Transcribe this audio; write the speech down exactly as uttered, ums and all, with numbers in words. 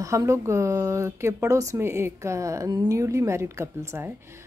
हम लोग के पड़ोस में एक newly married couples आए।